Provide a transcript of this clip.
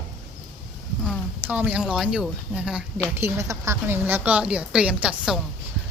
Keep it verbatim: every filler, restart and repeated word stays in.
อืมท่อมันยังร้อนอยู่นะคะ เดี๋ยวทิ้งไว้สักพักหนึ่งแล้วก็เดี๋ยวเตรียมจัดส่ง